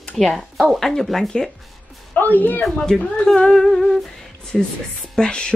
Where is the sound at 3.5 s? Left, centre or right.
Centre.